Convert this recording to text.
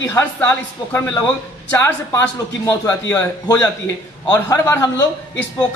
हर साल इस पोखर में लगभग 4 से 5 लोग की मौत हो जाती है और हर बार हम लोग इस पोखर।